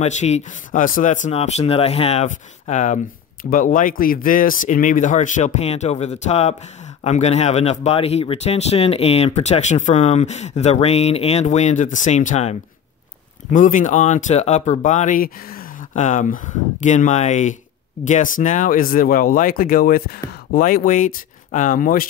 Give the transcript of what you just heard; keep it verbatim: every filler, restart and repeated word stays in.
Much heat, uh, so that's an option that I have. Um, but likely this and maybe the hard shell pant over the top, I'm gonna have enough body heat retention and protection from the rain and wind at the same time. Moving on to upper body, um, again, my guess now is that what I'll likely go with, lightweight, uh, moisture.